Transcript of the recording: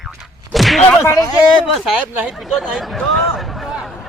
સાહેબ, સાહેબ, નહીં પીતો, નહીં પીતો.